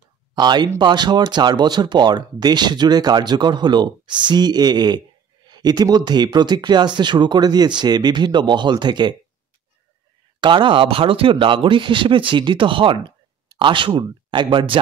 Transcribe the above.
আইন পাশ হওয়ার 4 বছর পর দেশ জুড়ে কার্যকর হল সিএএ। ইতিমধ্যেই প্রতিক্রিয়া আসতে শুরু করে দিয়েছে বিভিন্ন মহল থেকে। কারা ভারতীয় নাগরিক হিসেবে চিহ্নিত হন, আসুন একবার।